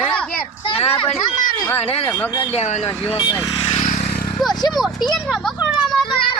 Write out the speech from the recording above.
ઘેર. ના, પણ મારે રમકડો જ લેવાનો છે હો ભાઈ. ડોશી મોટી અને રમકડો ના મારે.